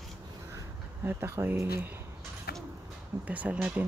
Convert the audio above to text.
At ako'y magdasal na din.